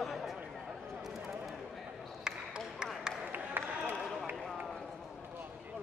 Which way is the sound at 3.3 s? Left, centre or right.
Right.